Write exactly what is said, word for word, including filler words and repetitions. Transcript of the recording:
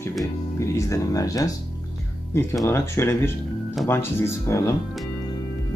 Gibi bir izlenim vereceğiz. İlk olarak şöyle bir taban çizgisi koyalım.